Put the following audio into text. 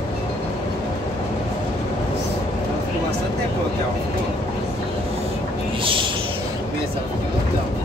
Ela ficou bastante tempo no hotel, não ficou? Ixi. Começo, ela ficou no hotel.